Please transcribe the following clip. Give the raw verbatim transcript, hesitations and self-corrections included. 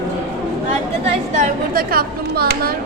Arkadaşlar, burada kaplumbağalar.